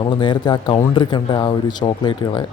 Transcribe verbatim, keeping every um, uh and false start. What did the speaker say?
നമ്മൾ നേരത്തെ ആ കൗണ്ടറിൽ കണ്ട ആ ഒരു ചോക്ലേറ്റുകളെ.